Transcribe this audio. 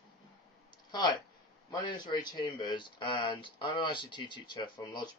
Hi, my name is Ray Chambers and I'm an ICT teacher from Lodge.